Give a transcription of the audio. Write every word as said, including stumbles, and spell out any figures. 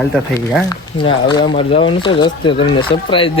હાલતા થઈ ગયા. ના, હવે અમારે જવાનું છે રસ્તે, તમને સરપ્રાઈઝ.